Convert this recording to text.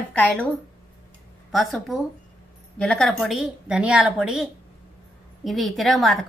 కాయలు, పసుపు, జీలకర్ర పొడి, ధనియాల పొడి, ఇది తిరగమాత.